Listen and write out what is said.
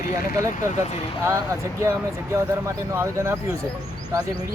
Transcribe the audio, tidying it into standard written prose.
અને કલેક્ટર કચેરી, આ જગ્યાએ અમે જગ્યા વધારા માટેનું આવેદન આપ્યું છે. તો આજે મીડિયા.